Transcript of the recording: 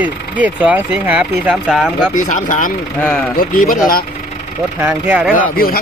22 สิงหาปี 33 ครับ ปี 33 รถดีเบิดละ รถห่างแท้เด้อครับ วิวทั้ง